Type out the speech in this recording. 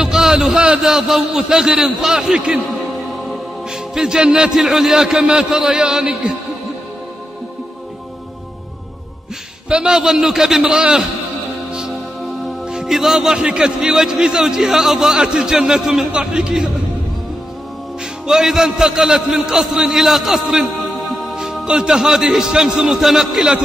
يقال هذا ضوء ثغر ضاحك في الجنة العليا كما تريان. فما ظنك بامرأة إذا ضحكت في وجه زوجها أضاءت الجنة من ضحكها، وإذا انتقلت من قصر إلى قصر قلت هذه الشمس متنقلة.